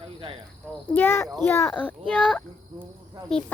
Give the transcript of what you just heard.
เยอะเยอะเยอะ มี